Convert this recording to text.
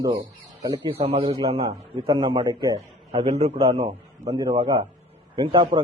ಒಂದು ಕಲಿಕೆ ಸಾಮಗ್ರಿಗಳನ್ನು ವಿತರಣೆ ಮಾಡೋಕ್ಕೆ ನಾವೆಲ್ಲರೂ ಕೂಡ ಬಂದಿರುವಾಗ ವೆಂಕಟಾಪುರ.